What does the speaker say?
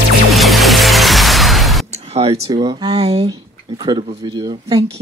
Hi, Tiwa. Hi. Incredible video. Thank you.